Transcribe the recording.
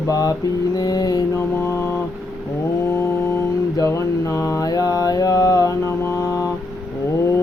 বাপিনে নমঃ। ওং জগন্নায়ায় নমঃ।